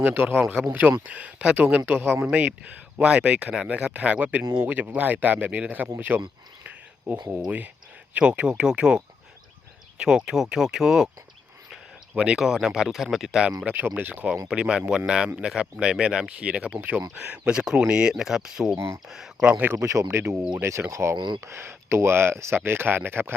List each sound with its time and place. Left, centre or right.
0.0 s speech: right
10.0 s speech: centre
12.1 s speech: centre
13.7 s speech: right
14.4 s speech: centre
19.5 s speech: right
19.8 s speech: right